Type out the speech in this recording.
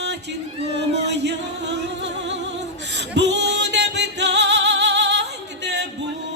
Матінко моя, буде питань, де буде.